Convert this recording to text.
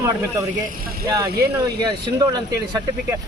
ಮಾಡಬೇಕು ಅವರಿಗೆ? ಏನು ಈಗ ಸಿಂದೋಳ್ ಅಂತೇಳಿ ಸರ್ಟಿಫಿಕೇಟ್.